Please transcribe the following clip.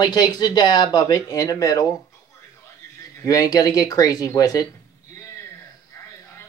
Only takes a dab of it in the middle. You ain't got to get crazy with it.